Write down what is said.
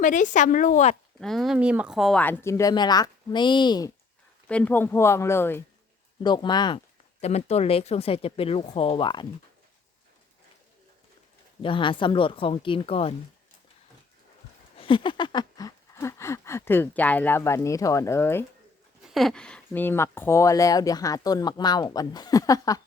ไม่ได้สำรวจเออมีมะคอหวานกินด้วยไหมรัก นี่ เป็นพวงๆเลย ดกมาก แต่มันต้นเล็กสงสัยจะเป็นลูกคอหวาน เดี๋ยวหาสำรวจของกินก่อน ถึกใจแล้วบัดนี้ถอนเอ้ย มีหมักคอแล้ว เดี๋ยวหาต้นหมักเมาก่อน